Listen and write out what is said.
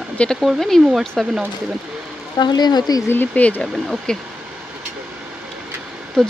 যেটা করবেন, ইমো হোয়াটসঅ্যাপে নক দেবেন, তাহলে হয়তো ইজিলি পেয়ে যাবেন। ওকে, তো।